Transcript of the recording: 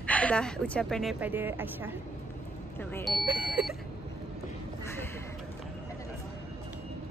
Itulah ucapan daripada Aisyah. Selamat Hari Raya.